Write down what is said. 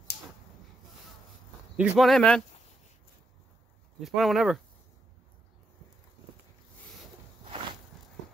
You can spawn in, man. You spawn in whenever.